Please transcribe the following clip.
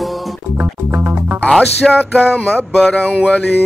Cashaqa ma baran weli.